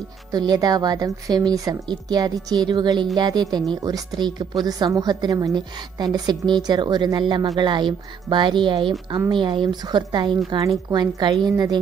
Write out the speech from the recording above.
തുല്യതാവാദം, feminism ഇത്യാദി ചേരുവകളില്ലാതെ തന്നെ ഒരു സ്ത്രീക്ക് പൊതുസമൂഹത്തിനു മുന്നിൽ തന്റെ സിഗ്നേച്ചർ ഒരു നല്ല മകളായും ഭാര്യയായും അമ്മയായും സുഹൃത്തായും കാണിക്കുവാൻ കഴിയുന്നത്.